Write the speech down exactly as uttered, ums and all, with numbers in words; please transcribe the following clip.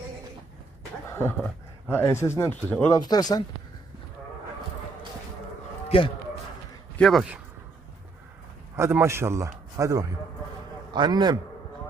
Ha, ensesinden tutacaksın. Oradan tutarsan. Gel. Gel bakayım. Hadi maşallah. Hadi bakayım. Annem.